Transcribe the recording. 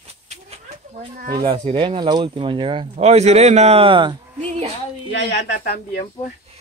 Y la sirena, la última en llegar. ¡Ay, sirena! Y ahí anda también, pues.